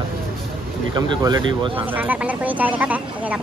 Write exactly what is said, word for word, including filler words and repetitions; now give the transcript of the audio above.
ये कम की क्वालिटी बहुत शानदार है। शानदार पंढरपुरी चाय के कप है।